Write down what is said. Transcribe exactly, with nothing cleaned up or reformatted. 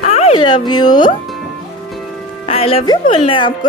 I love you, I love you बोलना है आपको।